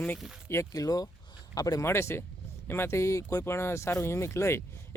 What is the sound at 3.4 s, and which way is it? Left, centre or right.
Speech, left.